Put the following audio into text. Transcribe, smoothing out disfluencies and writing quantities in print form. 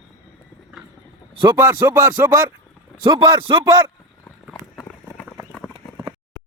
Super super super super super.